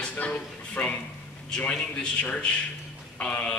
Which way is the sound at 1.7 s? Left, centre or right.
Centre.